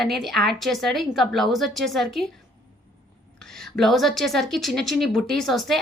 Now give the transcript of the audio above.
అనేది యాడ్ చేశాడు. ఇంకా బ్లౌజ్ వచ్చేసరికి చిన్న చిన్ని బుటీస్ వస్తాయి.